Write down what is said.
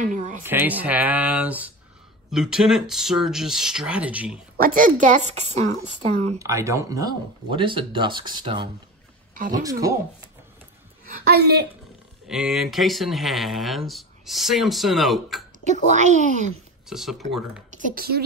Case has Lieutenant Surge's Strategy. What's a dusk stone? I don't know. What is a dusk stone? Looks cool. And Kason has Samson Oak. Look who I am. It's a supporter. It's a cutie.